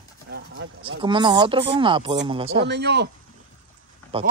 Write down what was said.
Ajá, así como nosotros con nada podemos lazar. ¡Oh, niño!